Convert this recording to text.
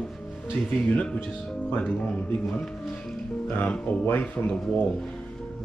TV unit, which is quite a long, big one, away from the wall.